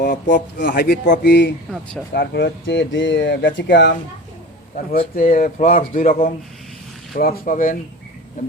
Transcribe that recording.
Hybrid poppy. আচ্ছা। তারপর হচ্ছে ব্যাচিকাম, তারপর হচ্ছে ফ্লক্স, দুই রকম ফ্লক্স পাবেন।